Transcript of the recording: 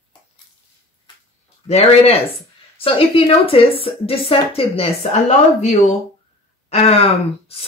There it is. So if you notice deceptiveness, a lot of you,